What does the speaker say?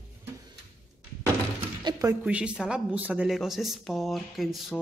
E poi qui ci sta la busta delle cose sporche, insomma.